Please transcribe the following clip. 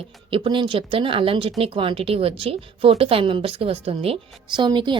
ఇప్పుడు నేను చెప్తున్న అల్లం చట్నీ క్వాంటిటీ వచ్చి 4 to 5 మెంబర్స్కి వస్తుంది. సో మీకు